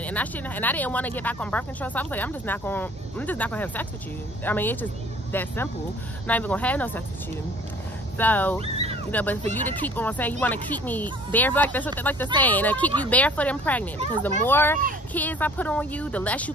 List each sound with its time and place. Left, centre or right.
0.0 s speech: centre
8.2 s speech: centre
8.5 s speech: right
9.1 s speech: centre